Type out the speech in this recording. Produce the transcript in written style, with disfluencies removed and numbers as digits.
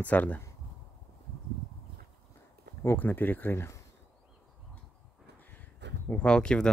Мансарда. Окна перекрыли. У Халки в.